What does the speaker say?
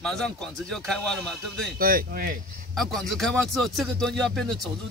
马上广子就开挖了嘛，对不对？对。对。啊，广子开挖之后，这个东西要变得走入。